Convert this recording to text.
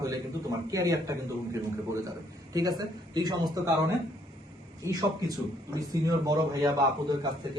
হলে কিন্তু তোমার ক্যারিয়ারটা কিন্তু হুমকির মুখে পড়ে যাবে, ঠিক আছে? তো এই সমস্ত কারণে এই সব কিছু তুমি সিনিয়র বড় ভাইয়া বা আপুদের কাছ থেকে।